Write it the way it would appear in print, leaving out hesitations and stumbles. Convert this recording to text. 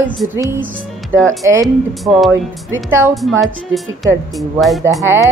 Reached the end point without much difficulty, while the